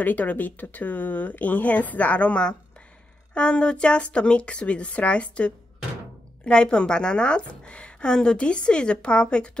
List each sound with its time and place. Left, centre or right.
0.0 s a woman's voice: left